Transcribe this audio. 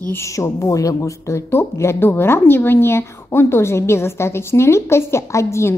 Еще более густой топ для довыравнивания. Он тоже без остаточной липкости. Один